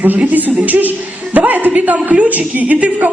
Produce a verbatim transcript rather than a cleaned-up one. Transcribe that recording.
Боже, іди сюди, чуєш? Давай я тобі дам ключики, і ти в.